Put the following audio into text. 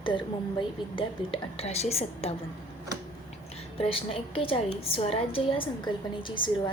तर मुंबई विद्यापीठ, 1857. प्रश्न 41, स्वराज्य या संकल्पनेची सुरुवात.